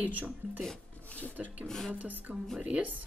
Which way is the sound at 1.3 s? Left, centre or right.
Right.